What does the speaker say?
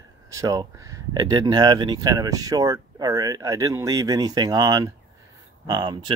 So I didn't have any kind of a short, or I didn't leave anything on.